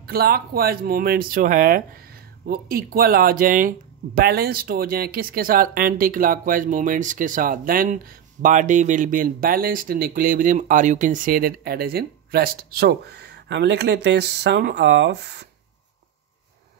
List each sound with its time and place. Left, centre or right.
0.0 s speech: right